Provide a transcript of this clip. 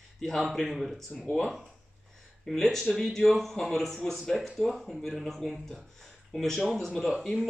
Die Hand bringen wir wieder zum Ohr. Im letzten Video haben wir den Fuß weg da und wieder nach unten. Und wir schauen, dass wir da immer